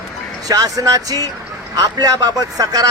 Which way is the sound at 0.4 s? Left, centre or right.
Right.